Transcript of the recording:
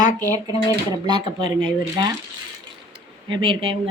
Black ஏற்கனவே இருக்கிற பிளாக்கை பாருங்கள். இவர் தான் எப்படி இருக்கா இவங்க.